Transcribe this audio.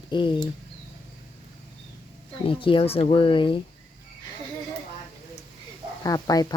แม่เขียวเสวย พาไป